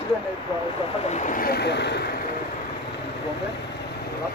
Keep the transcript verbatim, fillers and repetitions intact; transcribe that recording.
Ile utafanya ni kuombea. Kuombea.